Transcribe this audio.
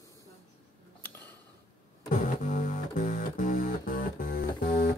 (no speech)